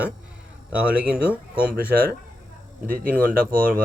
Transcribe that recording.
তাহলে কিন্তু কম্প্রেসার 2-3 ঘন্টা পর।